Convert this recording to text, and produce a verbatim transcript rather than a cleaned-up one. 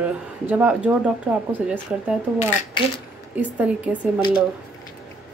जब आप जो डॉक्टर आपको सजेस्ट करता है तो वो आपको इस तरीके से मतलब।